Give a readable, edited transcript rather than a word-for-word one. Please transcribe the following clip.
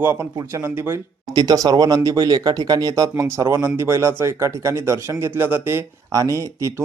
आपण पुढच्या नंदीबैल. तिथं सर्व नंदीबैल एका ठिकाणी येतात. मग सर्व नंदीबैलाचं एका ठिकाणी दर्शन घेतलं जाते आणि तिथून.